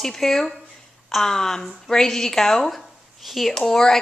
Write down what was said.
Poo ready to go. Or I